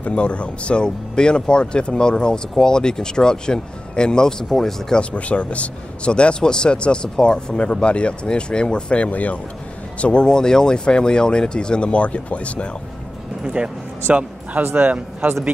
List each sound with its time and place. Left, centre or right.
0.0 s speech: left; by 4.9 s centre
5.1 s speech: left
10.2 s speech: centre
13.6 s speech: right
14.8 s a man's voice: right